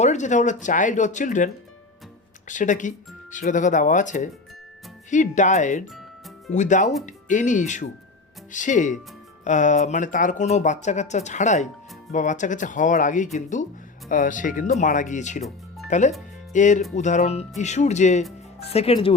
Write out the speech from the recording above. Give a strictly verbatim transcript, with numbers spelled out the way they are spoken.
পরের যেটা হলো চাইল্ড ও চিলড্রেন, সেটা কি? সেটা দেখো দেওয়া আছে, He died without any issue. সে আহ, মানে তার কোনো বাচ্চা কাচ্চা ছাড়াই বা বাচ্চা কাচ্চা হওয়ার আগেই কিন্তু আহ, সে কিন্তু মারা গিয়েছিল। তাহলে এর উদাহরণ ইস্যুর যে সেকেন্ড যে।